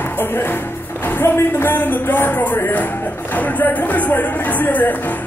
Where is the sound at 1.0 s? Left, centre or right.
Left.